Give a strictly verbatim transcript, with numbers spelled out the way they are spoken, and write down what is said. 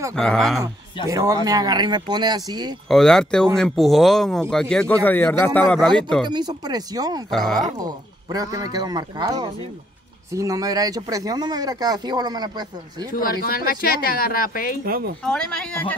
Ajá. Pero me agarré y me pone así. O darte un empujón o cualquier cosa, y de verdad estaba bravito. Porque me hizo presión para Ajá. abajo. Pero es que me quedó marcado. Si no me hubiera hecho presión, no me hubiera quedado así, solo me la he puesto así. Jugar con el machete, agarra pey. Ahora imagínate.